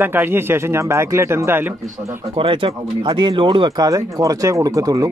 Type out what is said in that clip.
കഴിഞ്ഞ ശേഷം ഞാൻ ബാക്കിലായിട്ട് എന്തായാലും കുറേശ്ശെ അധികം ലോഡ് വെക്കാതെ കുറച്ചേ കൊടുക്കത്തുള്ളൂ.